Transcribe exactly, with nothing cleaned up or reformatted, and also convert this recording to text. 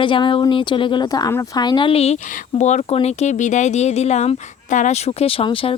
জামাইবাবু নিয়ে চলে গেলো। তো আমরা ফাইনালি বর কনেকে বিদায় দিয়ে দিলাম, তারা সুখে সংসার।